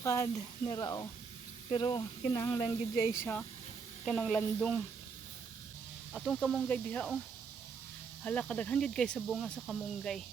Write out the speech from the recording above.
Kad nira oh. Pero kinahanglan gid jay siya kanang landong. Atong kamunggay diha oh. Hala, kadaghan gid kay sa bunga sa kamunggay.